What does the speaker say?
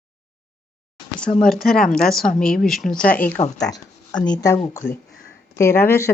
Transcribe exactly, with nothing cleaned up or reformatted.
समर्थ रामदास स्वामी विष्णूचा एक अवतार. अनिता गोखले. तेराव्या.